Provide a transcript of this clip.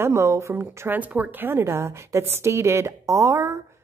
Memo from Transport Canada that stated our